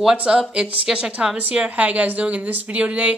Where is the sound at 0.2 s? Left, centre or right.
Right.